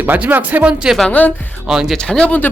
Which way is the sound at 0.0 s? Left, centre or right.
Right.